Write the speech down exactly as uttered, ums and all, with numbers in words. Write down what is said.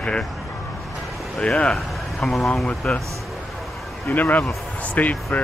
Here. But yeah, come along with us. You never have a state fair.